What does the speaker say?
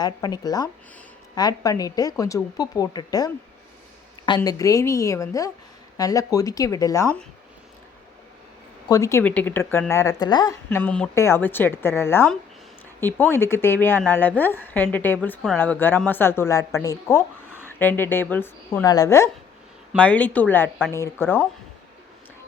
Add பண்ணிக்கலாம். Add பண்ணிவிட்டு கொஞ்சம் உப்பு போட்டுட்டு அந்த கிரேவியை வந்து நல்லா கொதிக்க விடலாம். கொதிக்க விட்டுக்கிட்டு இருக்க நேரத்தில் நம்ம முட்டையை அவிச்சு எடுத்துடலாம். இப்போது இதுக்கு தேவையான அளவு 2 டேபிள் ஸ்பூன் அளவு கரம் மசால் தூள் ஆட் பண்ணியிருக்கோம். 2 டேபிள் ஸ்பூன் அளவு மல்லித்தூள் ஆட் பண்ணியிருக்கிறோம்.